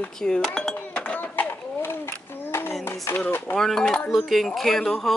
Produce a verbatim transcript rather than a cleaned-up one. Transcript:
Cute. And these little ornament looking candle holders.